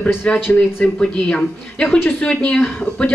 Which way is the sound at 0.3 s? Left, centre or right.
Centre.